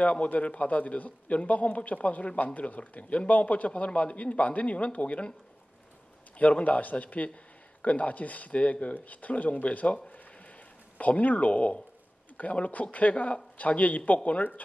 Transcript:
모델을 받아들여서 연방헌법재판소를 만들어서 그렇게 된 거예요. 연방헌법재판소를 만든 이유는 독일은 여러분 다 아시다시피 그 나치스 시대의 그 히틀러 정부에서 법률로 그야말로 국회가 자기의 입법권을